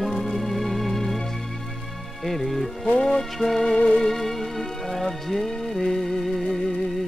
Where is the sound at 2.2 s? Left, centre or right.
Centre.